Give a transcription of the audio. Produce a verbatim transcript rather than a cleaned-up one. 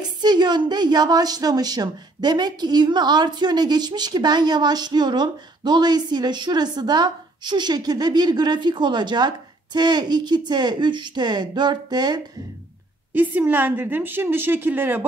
Eksi yönde yavaşlamışım. Demek ki ivme artı yöne geçmiş ki ben yavaşlıyorum. Dolayısıyla şurası da şu şekilde bir grafik olacak. T, iki T, üç T, dört T isimlendirdim. Şimdi şekillere